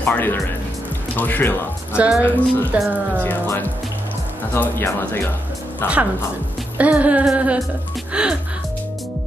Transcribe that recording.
Party 的人都去了，真的。结婚，那时候养了这个大胖子。